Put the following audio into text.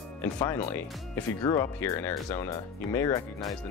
And finally, if you grew up here in Arizona, you may recognize the